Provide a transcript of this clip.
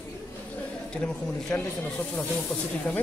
Queremos comunicarle que nosotros lo hacemos pacíficamente.